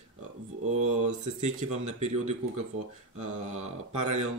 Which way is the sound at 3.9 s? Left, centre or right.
Right.